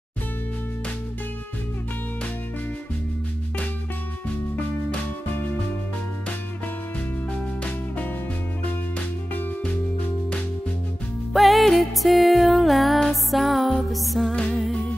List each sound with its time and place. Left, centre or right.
9.6 s music: left
11.3 s music: centre